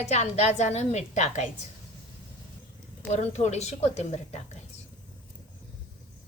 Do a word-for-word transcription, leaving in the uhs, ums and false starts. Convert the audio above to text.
त्याच्या अंदाजानं मीठ टाकायचं, वरून थोडीशी कोथिंबीर टाकायची.